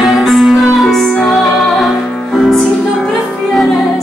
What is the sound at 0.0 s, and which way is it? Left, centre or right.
Music, centre.